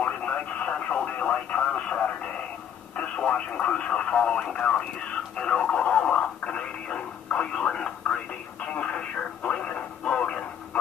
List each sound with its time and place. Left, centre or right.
0.0 s radio: left